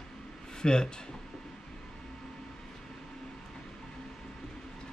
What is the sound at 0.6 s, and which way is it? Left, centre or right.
Speech, left.